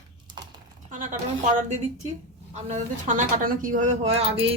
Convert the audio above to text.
ছানা কাটানো পাউডার দিয়ে দিচ্ছি। আপনাদের তো ছানা কাটানো কীভাবে হয় আগেই।